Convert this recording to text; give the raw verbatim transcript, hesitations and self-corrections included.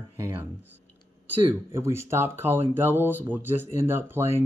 hands. Two, if we stop calling doubles, we'll just end up playing